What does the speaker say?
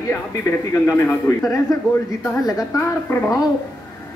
आप भी बहती गंगा में हाथ धोइए। तरह से गोल्ड जीता है, लगातार प्रभाव।